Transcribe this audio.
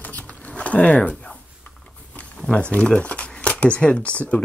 There we go. And I see his head.